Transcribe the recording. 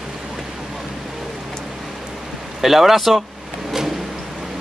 El abrazo.